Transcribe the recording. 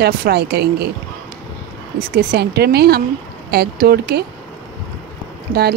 तरह फ्राई करेंगे। इसके सेंटर में हम एग तोड़ के डालें।